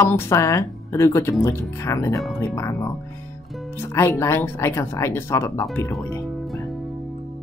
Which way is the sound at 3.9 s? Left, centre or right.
Centre.